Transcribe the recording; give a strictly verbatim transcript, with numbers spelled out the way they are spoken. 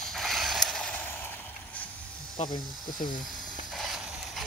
Está bem, para saber.